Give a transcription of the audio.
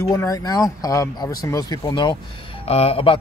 One right now. Obviously, most people know about.